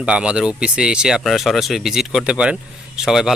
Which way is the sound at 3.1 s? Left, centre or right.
Centre.